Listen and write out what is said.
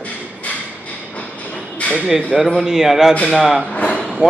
એટલે ધર્મની આરાધના.